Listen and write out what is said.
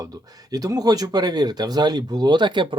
І тому хочу перевірити, а взагалі було таке.